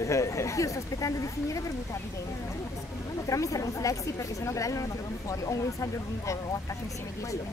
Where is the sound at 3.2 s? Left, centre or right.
Left.